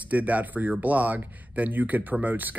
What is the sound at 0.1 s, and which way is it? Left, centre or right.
Speech, right.